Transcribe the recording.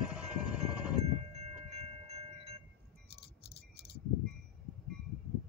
(no speech)